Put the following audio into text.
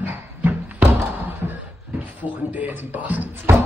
Fucking dirty bastards.